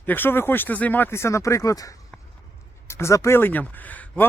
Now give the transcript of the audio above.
Якщо ви хочете займатися, наприклад, запиленням, вам